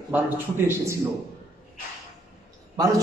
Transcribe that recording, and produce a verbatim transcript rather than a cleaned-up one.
মানুষ ছুটে এসেছিল। মানুষ।